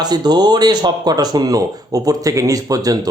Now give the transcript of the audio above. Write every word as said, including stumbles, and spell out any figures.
রাশি ধরে সব কটা শূন্য, ওপর থেকে নিচ পর্যন্ত।